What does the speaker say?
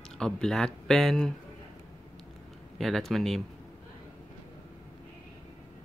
A black pen. Yeah, that's my name.